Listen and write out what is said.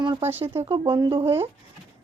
আমার পাশে থেকো বন্ধু হয়ে।